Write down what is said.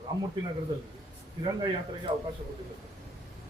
ರಾಮಮೂರ್ತಿ ನಗರದಲ್ಲಿ ತಿರಂಗ ಯಾತ್ರೆಗೆ ಅವಕಾಶ ಕೊಟ್ಟಿಲ್ಲ ಸರ್.